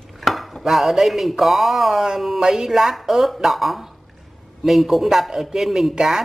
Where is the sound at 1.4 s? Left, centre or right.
Centre.